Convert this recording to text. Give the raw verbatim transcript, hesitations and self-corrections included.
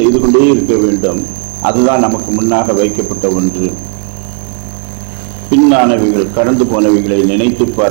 செய்து கொண்டே இருக்க வேண்டும். அதுதான் நமக்கு முன்னாக வைக்கப்பட்ட ஒன்று. பின்னானவைகள் கடந்து போனவைகளை நினைத்து.